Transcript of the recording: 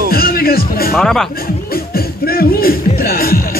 Amigas. Mao ra ba? Ultra.